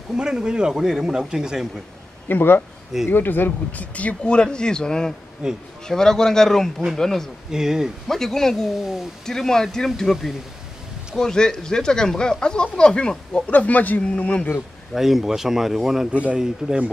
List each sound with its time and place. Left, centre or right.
0.1 s speech: centre
2.2 s speech: left
3.8 s speech: left; by 7.2 s centre
7.5 s speech: centre
8.1 s speech: centre
13.5 s speech: left
15.0 s speech: centre
16.1 s speech: right
16.3 s speech: centre